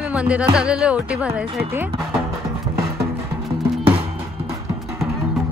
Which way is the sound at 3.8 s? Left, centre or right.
Centre.